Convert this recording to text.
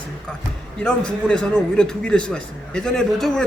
않습니까? 이런 부분에서는 오히려 독이 될 수가 있습니다. 예전에 로저브레.